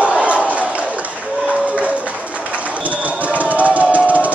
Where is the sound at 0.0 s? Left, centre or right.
Right.